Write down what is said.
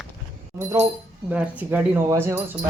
મિત્રો, બહારથી ગાડીનો અવાજ આવ્યો છે.